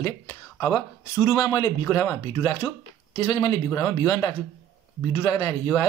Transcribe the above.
अब सुरुमा मैले भीको ठाउँमा V2 राख्छु, त्यसपछि मैले भीको ठाउँमा V1 राख्छु। V2 राख्दाखेरि यो आयो।